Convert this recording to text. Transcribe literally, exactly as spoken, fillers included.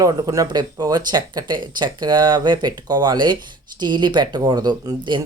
వండుకున్నప్పుడు ఎక్కువ చెక్కటే చెక్కవే పెట్టుకోవాలి, స్టీల్ పెట్టకూడదు.